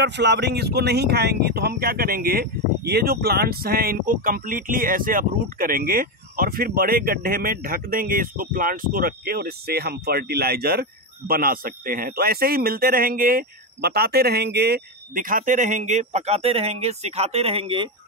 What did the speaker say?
Flowering इसको नहीं खाएंगी तो हम क्या करेंगे, ये जो प्लांट्स हैं इनको कम्प्लीटली ऐसे अपरूट करेंगे और फिर बड़े गड्ढे में ढक देंगे इसको प्लांट्स को रख के, और इससे हम फर्टिलाइजर बना सकते हैं। तो ऐसे ही मिलते रहेंगे, बताते रहेंगे, दिखाते रहेंगे, पकाते रहेंगे, सिखाते रहेंगे।